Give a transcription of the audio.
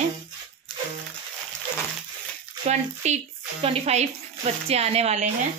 20-25 बच्चे आने वाले हैं।